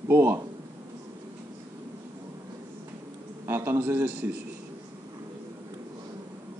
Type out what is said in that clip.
Boa. Ah, tá nos exercícios.